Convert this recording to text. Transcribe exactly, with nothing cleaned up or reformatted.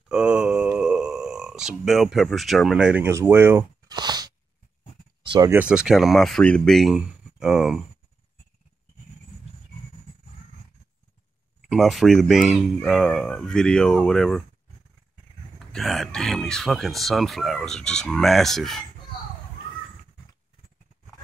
Uh, some bell peppers germinating as well. So I guess that's kind of my free the bean, um, my free the bean uh, video or whatever. God damn, these fucking sunflowers are just massive.